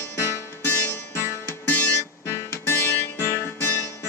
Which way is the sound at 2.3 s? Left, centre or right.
Left.